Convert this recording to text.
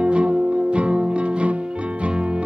(no speech)